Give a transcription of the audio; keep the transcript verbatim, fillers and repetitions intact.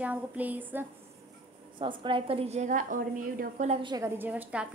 Channel को please subscribe कर दीजिएगा और मेरी वीडियो को लाइक शेयर कर दीजिएगा। स्टार्ट।